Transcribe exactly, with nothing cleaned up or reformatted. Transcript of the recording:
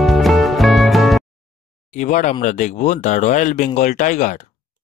এবার আমরা দেখব the royal Bengal tiger.